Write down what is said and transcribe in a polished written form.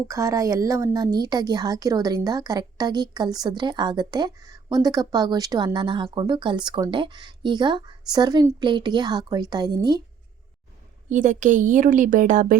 ಖಾರ ಎಲ್ಲವನ್ನು ನೀಟಾಗಿ ಹಾಕಿರೋದ್ರಿಂದ ಕರೆಕ್ಟಾಗಿ ಕಲಸಿದ್ರೆ ಆಗುತ್ತೆ. 1 ಕಪ್ ಆಗುವಷ್ಟು ಅನ್ನನ ಹಾಕ್ಕೊಂಡು ಕಲಿಸ್ಕೊಂಡೆ. ಈಗ ಸರ್ವಿಂಗ್ ಪ್ಲೇಟ್ಗೆ ಹಾಕ್ಕೊಳ್ತಾ ಇದ್ದೀನಿ. ಇದಕ್ಕೆ ಈರುಳ್ಳಿ ಬೇಡ.